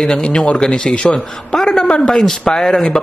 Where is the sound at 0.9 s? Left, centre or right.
Centre.